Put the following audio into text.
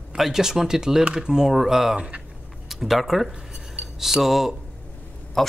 I just want it a little bit more darker, so I'll